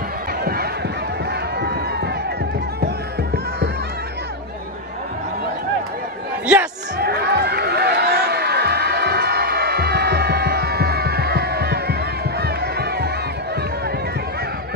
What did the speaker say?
Yes!